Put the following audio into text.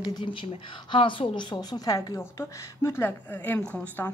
Dediyim kimi, hansı olursa olsun fərqi yoxdur. Mütləq M konstant.